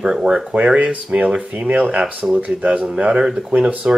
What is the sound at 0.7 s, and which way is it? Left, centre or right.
Speech, right.